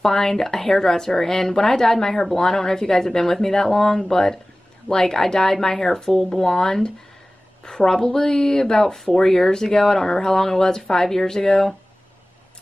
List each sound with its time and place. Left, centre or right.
0.0 s speech: centre